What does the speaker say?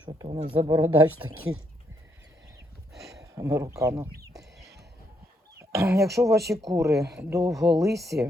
Що то у нас за бородач такий? Американо. Якщо ваші кури довго лисі,